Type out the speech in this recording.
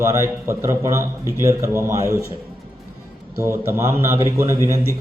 દ્વારા એક પત્ર પણ ડિક્લેર કરવામાં આવ્યો છે. તો તમામ નાગરિકોને વિનંતી.